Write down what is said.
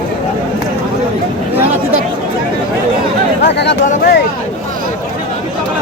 কাকা।